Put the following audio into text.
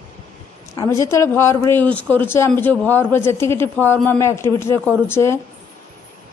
ଆମେ ଯେତେବେଳେ ଭର୍ବରେ ୟୁଜ୍ କରୁଛେ, ଆମେ ଯେଉଁ ଭର୍ବ ଯେତିକିଟି ଫର୍ମ ଆମେ ଆକ୍ଟିଭିଟିରେ କରୁଛେ।